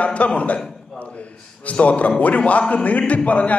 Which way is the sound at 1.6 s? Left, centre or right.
Left.